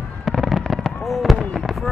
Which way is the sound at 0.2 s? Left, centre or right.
Centre.